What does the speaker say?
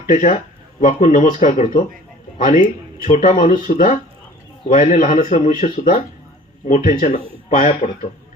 त्याच्या वाकून नमस्कार करतो आणि छोटा माणूससुद्धा, वयाने लहान असलेला मनुष्यसुद्धा मोठ्यांच्या पाया पडतो.